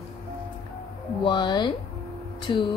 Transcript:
1, 2.